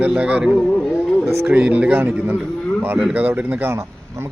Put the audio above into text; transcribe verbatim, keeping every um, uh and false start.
എല്ലാ കാര്യങ്ങളും ഇവിടെ സ്ക്രീനിൽ കാണിക്കുന്നുണ്ട്. അപ്പോൾ ആളുകൾക്ക് അത് അവിടെ ഇരുന്ന് കാണാം. നമുക്ക്.